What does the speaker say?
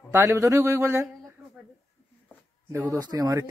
ताली बजाओ नहीं कोई एक बार जाए। देखो दोस्तों हमारी।